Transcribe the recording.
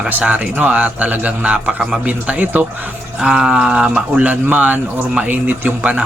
Kasari, no? At talagang napakamabinta ito. Maulan man or mainit yung panahon.